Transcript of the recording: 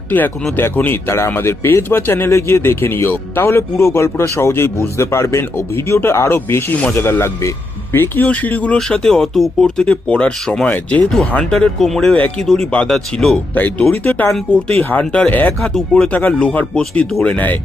এখনো দেখোনি তারা আমাদের পেজ বা চ্যানেলে গিয়ে দেখে নিও, তাহলে পুরো গল্পটা সহজেই বুঝতে পারবেন ও ভিডিওটা আরো বেশি মজাদার লাগবে। বেকিও সিঁড়িগুলোর সাথে অত উপর থেকে পড়ার সময় যেহেতু হান্টারের কোমরেও একই দড়ি বাঁধা ছিল, তাই দড়িতে টান পড়তেই হান্টার এক হাত উপরে থাকা লোহার পোস্টটি ধরে নেয়।